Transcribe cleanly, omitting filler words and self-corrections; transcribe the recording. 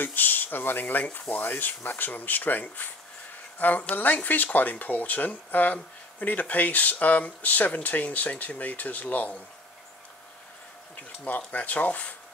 Cloots are running lengthwise for maximum strength. The length is quite important. We need a piece 17 centimetres long. Just mark that off.